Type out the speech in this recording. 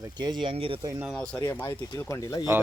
KG ಹೆಂಗಿರುತ್ತೋ ಇನ್ನೂ ನಾವು ಸರಿಯಾಗಿ ಮಾಹಿತಿ ತಿಳ್ಕೊಂಡಿಲ್ಲ ಈಗ.